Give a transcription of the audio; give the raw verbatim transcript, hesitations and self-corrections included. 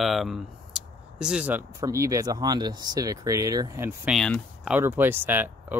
Um, this is a, from eBay. It's a Honda Civic radiator and fan. I would replace that.